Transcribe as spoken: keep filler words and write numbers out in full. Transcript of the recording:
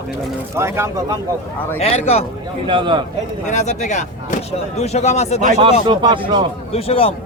এর ক তিন হাজার। তিন হাজার টাকা। দুইশো কম আছে, দুইশো কম। পাঁচশো, পাঁচশো। দুইশো কম।